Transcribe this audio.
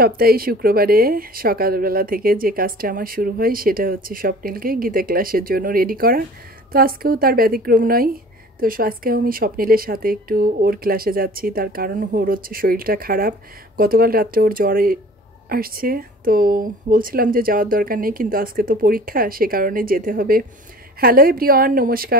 সপ্তাহে শুক্রবারে সকালবেলা থেকে যে কাজটা আমার শুরু হয় সেটা হচ্ছে স্বপ্নীলকে গীতা ক্লাসের জন্য রেডি করা। তো আজকেও তার ব্যতিক্রম নয়। তো আজকেও আমি স্বপ্নীলের সাথে একটু ওর ক্লাসে যাচ্ছি, তার কারণ ওর হচ্ছে শরীরটা খারাপ। গতকাল রাত্রে ওর জ্বরে আসছে, তো বলছিলাম যে যাওয়ার দরকার নেই, কিন্তু আজকে তো পরীক্ষা, সে কারণে যেতে হবে। হ্যালো এভরিওয়ান, নমস্কার।